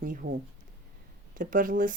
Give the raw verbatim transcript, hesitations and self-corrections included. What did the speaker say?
Снігу. Тепер.